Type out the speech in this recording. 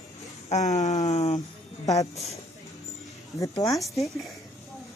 But the plastic.